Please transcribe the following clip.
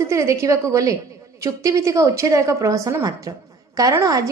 ଦେଖିବାକୁ ଗଲେ ଚୁକ୍ତିଭିତ୍ତିକ ଉଚ୍ଛେଦ ଏକ ପ୍ରହସନ ମାତ୍ର। କାରଣ ଆଜି।